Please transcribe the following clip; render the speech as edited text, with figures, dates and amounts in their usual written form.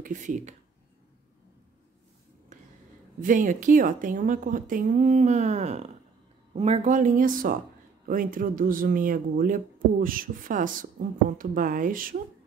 Que fica. Venho aqui, ó, tem uma argolinha só. Eu introduzo minha agulha, puxo, faço um ponto baixo.